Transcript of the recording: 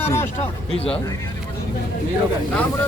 ప్లీజా.